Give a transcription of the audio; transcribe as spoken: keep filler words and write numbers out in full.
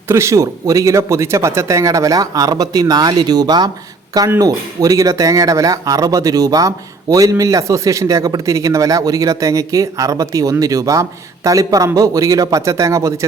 തൃശ്ശൂർ ഒരു കിലോ പൊതിച്ച പച്ചത്തേങ്ങയുടെ വില അറുപത്തി നാല് രൂപ. കണ്ണൂർ ഒരു കിലോ തേങ്ങയുടെ വില അറുപത് രൂപ. Oil mill association രേഖപ്പെടുത്തിയിരിക്കുന്ന വില ഒരു കിലോ തേങ്ങയ്ക്ക് അറുപത്തി ഒന്ന് രൂപ. തളിപ്പറമ്പ് ഒരു കിലോ പച്ചത്തേങ്ങ പൊതിച്ച.